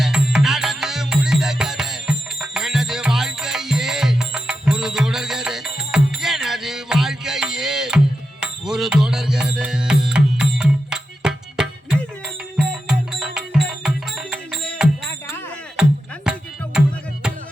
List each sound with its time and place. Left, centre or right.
0.0 s music: centre
16.3 s music: centre